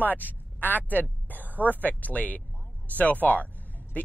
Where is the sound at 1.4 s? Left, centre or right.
Right.